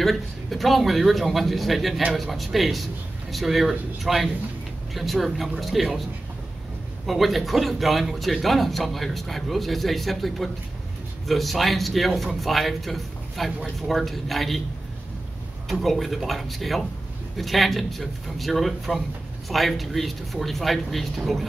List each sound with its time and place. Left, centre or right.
0.0 s a man's voice: centre
7.1 s a man's voice: centre
15.7 s a man's voice: centre